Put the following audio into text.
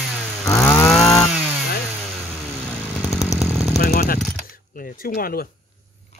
Đấy. Con này ngon thật, này, siêu ngon luôn.